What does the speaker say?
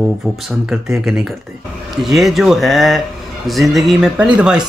वो पसंद करते हैं कि नहीं करते। ये जो है ज़िंदगी में पहली दफ़ा इस।